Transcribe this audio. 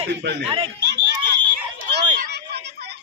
Pimpalner.